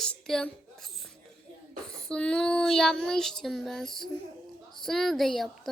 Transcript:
Sunu yapmıştım ben. Sunu da yaptım.